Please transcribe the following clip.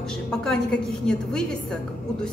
Пока никаких нет вывесок, буду